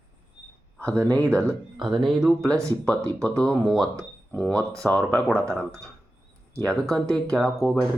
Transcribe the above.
15ಲ್ಲಿ 15 plus 20, 20, 30, 30,000 ರೂಪಾಯಿ ಕೊಡತ್ತಾರಂತ. ಎದಕ್ಕಂತೆ ಕೇಳಕ್ಕೆ ಹೋಗ್ಬೇಡ್ರಿ.